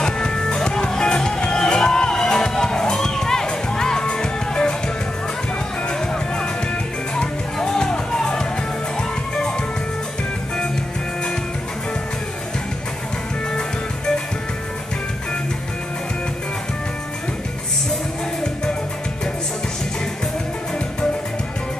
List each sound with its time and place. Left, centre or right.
0.0 s music: centre